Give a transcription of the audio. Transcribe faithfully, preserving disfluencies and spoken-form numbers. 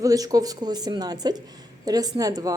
Величковського, сімнадцять, Рясне, два.